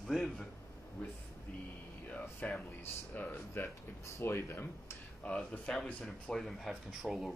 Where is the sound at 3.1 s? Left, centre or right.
Left.